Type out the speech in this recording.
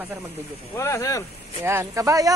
Sir, mag-video sir. Wala, sir. Yan, kabayan.